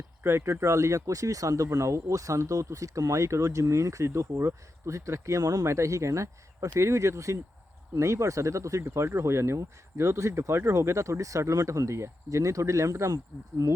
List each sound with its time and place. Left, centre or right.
0.2 s speech: right
5.6 s speech: right
13.6 s speech: right